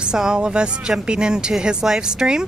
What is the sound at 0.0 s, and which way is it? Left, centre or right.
Speech, centre.